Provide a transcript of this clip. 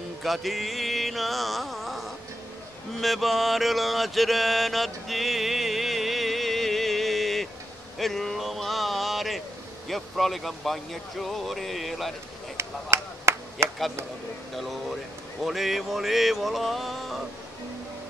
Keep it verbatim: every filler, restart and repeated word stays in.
Catina, mi pare la sirena di e lo mare, e fra le campagne e ciori la rondinella va e cantano tutte l'ore, volè, volè, volà.